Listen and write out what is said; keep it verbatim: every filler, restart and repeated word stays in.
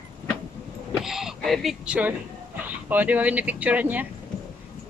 May picture. O, di ba pinipicturean niya?